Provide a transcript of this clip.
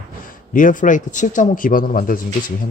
RealFlight 7.5 기반으로 만들어진 게 지금